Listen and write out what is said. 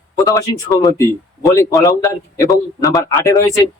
Pratap Singh সোমতি, bowling allrounder এবং number 8-এ রয়েছেন।